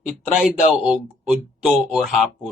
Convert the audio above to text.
I-try daw og udto or hapon.